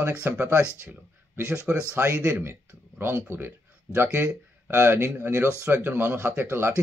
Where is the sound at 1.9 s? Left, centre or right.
Right.